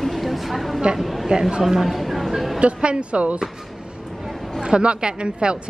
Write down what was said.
Get him some then. Just pencils. I'm not getting them felt.